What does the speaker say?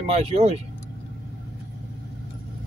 Imagem hoje.